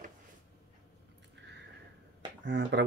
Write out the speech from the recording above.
But I